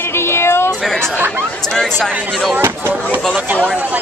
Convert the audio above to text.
To you? It's very exciting. It's very exciting, you know, we're performing with Bella Thorne.